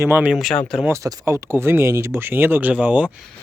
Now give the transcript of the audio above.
Mamie musiałem termostat w autku wymienić, bo się nie dogrzewało.